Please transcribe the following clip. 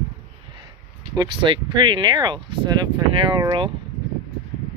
Looks like pretty narrow, set up for narrow row.